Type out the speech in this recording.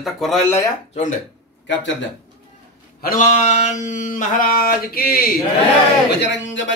ఎంత కుర్రాళ్ళలాగా చూడండి, capture them. Hanuman Maharaj కి, బజరంగ్.